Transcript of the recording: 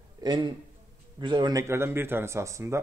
En güzel örneklerden bir tanesi aslında.